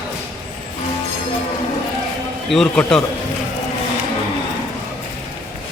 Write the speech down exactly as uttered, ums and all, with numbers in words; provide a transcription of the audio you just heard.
ಇವ್ರು ಕೊಟ್ಟವರು.